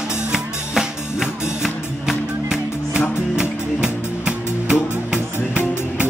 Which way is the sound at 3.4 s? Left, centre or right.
Centre.